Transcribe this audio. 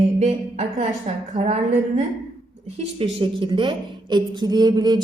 Ve arkadaşlar kararlarını hiçbir şekilde etkileyebilecek.